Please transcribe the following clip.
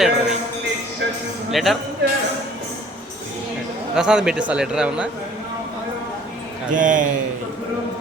Letter ప్రసాదం పెట్టిస్తా. Letter ఏమన్నా? జై.